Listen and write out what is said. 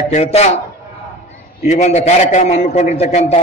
ಕೇಳ್ತಾ ಈ ಒಂದು ಕಾರ್ಯಕ್ರಮ ಹಮ್ಮಿಕೊಂಡಿರ್ತಕ್ಕಂಥ.